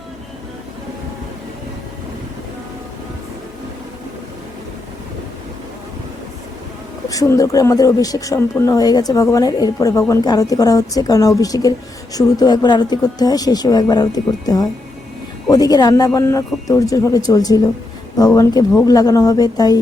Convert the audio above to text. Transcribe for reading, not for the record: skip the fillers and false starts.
খুব সুন্দর করে আমাদের অভিষেক সম্পূর্ণ হয়ে গেছে ভগবানের। এরপরে ভগবানকে আরতি করা হচ্ছে, কারণ অভিষেকের শুরুতেও একবার আরতি করতে হয়, শেষেও একবার আরতি করতে হয়। ওদিকে রান্না বান্না খুব তোড়জোড়ভাবে চলছিল, ভগবানকে ভোগ লাগানো হবে, তাই।